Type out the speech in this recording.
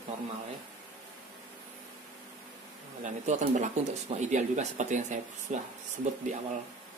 Normal ya. Dan itu akan berlaku untuk semua ideal juga seperti yang saya sudah sebut di awal.